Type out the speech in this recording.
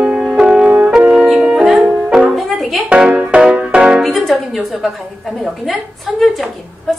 이 부분은 앞에는 되게 리듬적인 요소가 강했다면 여기는 선율적인, 훨씬.